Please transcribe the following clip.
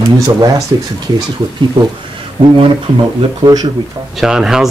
Use elastics in cases where people, we want to promote lip closure. We talk. John, how's